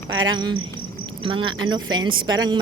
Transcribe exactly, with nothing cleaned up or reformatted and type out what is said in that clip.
Parang mga ano fence, parang.